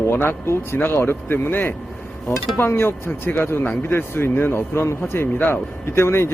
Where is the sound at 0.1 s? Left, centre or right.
Left.